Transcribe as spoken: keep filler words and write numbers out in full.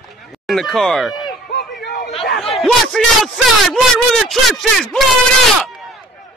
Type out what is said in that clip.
In the car. What's the outside? Right where the trips is! Blow it up!